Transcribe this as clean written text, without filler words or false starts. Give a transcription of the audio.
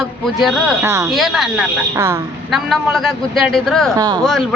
ಪೂಜಾರು ಏನ ಅನ್ನಲ್ಲ. ನಮ್ಮೊಳಗ ಗುದ್ದಾಡಿದ್ರು ಹೋಗ್ಲಿ.